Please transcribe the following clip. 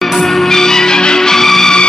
(no speech)